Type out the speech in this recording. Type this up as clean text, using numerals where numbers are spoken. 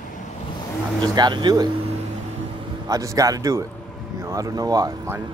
I just got to do it. I just got to do it. You know, I don't know why.